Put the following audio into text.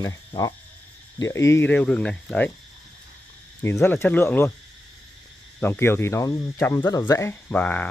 Này, đó, địa y rêu rừng này, đấy. Nhìn rất là chất lượng luôn. Dòng kiều thì nó chăm rất là dễ và.